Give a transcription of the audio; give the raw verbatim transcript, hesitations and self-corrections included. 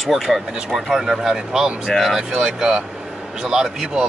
Worked hard. I just worked hard and never had any problems. Yeah. And I feel like uh, there's a lot of people.